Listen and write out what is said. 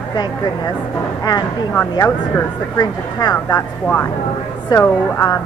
Thank goodness, and being on the outskirts, the fringe of town, that's why. So.